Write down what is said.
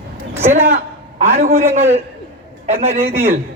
ചില ആനുകൂല്യങ്ങൾ എന്ന രീതിയിൽ.